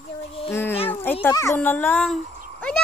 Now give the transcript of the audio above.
Ay, tatlo na lang.